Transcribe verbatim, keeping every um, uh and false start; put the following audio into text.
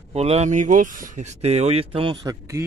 Hola amigos, este, hoy estamos aquí.